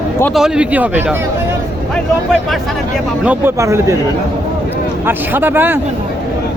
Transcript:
কত হলে বিক্রি হবে এটা? 90 পার হলে দিয়ে দেবেন। আর সাদাটা?